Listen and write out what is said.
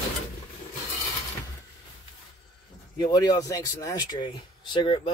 Yeah, what do y'all think's an ashtray? Cigarette butt?